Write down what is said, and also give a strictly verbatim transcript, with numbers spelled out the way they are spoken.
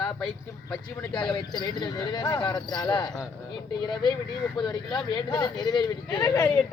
பைத்தியம் பச்சிமனுக்காக வைத்த வேண்டுதல் நிறைவேறின காரணத்தினால இன்று இரவே விடிய முப்பது வரைக்கும் வேண்டுதலை நிறைவேறி விட்டது. நிறைவேறிவிட்டது.